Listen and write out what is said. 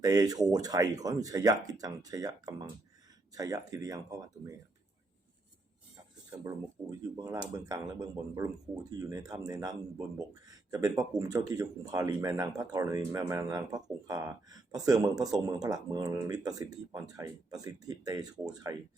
เตโชชัย ขอให้มีชัยยะกิจจัง ชัยยะกัมมัง ชัยยะทิริยัง bhavantu me. ครับ เชิญบรมครูที่อยู่เบื้องล่าง เบื้องกลาง และเบื้องบน บรมครูที่อยู่ในถ้ำ ในน้ำ บนบก จะเป็นพระภูมิเจ้าที่เจ้าขุมภาลี แม่นางพระธรณี แม่นางพระคงคา พระเสือเมือง พระโสมเมือง พระหลักเมือง เรืองฤทธิ์ ประสิทธิพรชัย ประสิทธิเตโชชัย